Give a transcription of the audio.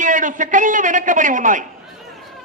7 సెకండ్లు వెనకబడి ఉన్నాయి.